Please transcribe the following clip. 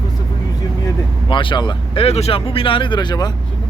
00127. Maşallah. Evet hocam, bu bina nedir acaba? Şimdi